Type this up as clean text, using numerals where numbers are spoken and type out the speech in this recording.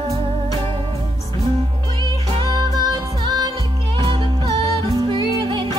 We have our time together, but it's really